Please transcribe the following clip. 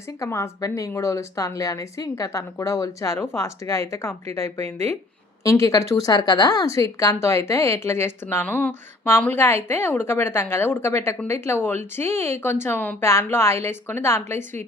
ఇంకా మా హస్బెండ్ నేను కూడా ఒలుస్తానులే అనేసి ఇంకా తను కూడా ఒలిచారు. ఫాస్ట్గా అయితే కంప్లీట్ అయిపోయింది. ఇంక ఇక్కడ చూసారు కదా! స్వీట్ కార్న్తో అయితే ఎట్లా చేస్తున్నాను. మామూలుగా అయితే ఉడకబెడతాం కదా! ఉడకబెట్టకుండా ఇట్లా ఒలిచి కొంచెం ప్యాన్లో ఆయిల్ ఏసుకొని దాంట్లో ఈ స్వీట్